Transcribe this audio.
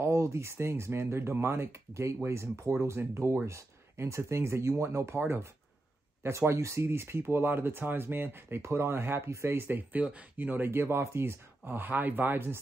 All these things, man, they're demonic gateways and portals and doors into things that you want no part of. That's why you see these people a lot of the times, man, they put on a happy face. They feel, you know, they give off these high vibes and